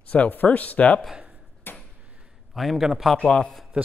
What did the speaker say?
So first step, I am going to pop off this